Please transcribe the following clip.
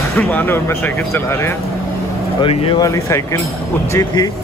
अरमान और मैं साइकिल चला रहे हैं और ये वाली साइकिल ऊंची थी।